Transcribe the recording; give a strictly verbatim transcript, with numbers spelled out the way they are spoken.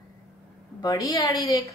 बड़ी आड़ी रेखा।